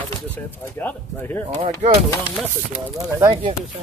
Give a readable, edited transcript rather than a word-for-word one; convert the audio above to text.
I got it right here. All right, good. The wrong message. So I'd rather Thank you.